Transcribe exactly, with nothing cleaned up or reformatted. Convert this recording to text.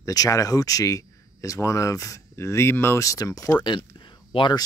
The Chattahoochee is one of the most important water